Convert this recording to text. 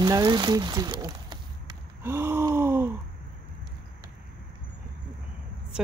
No big deal. So